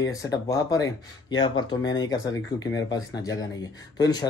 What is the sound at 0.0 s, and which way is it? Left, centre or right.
Speech, centre.